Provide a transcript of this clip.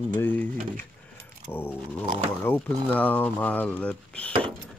Me. O Lord, open thou my lips.